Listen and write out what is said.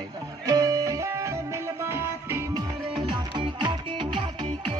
ए मिलबाती मारे लाठी खाटी।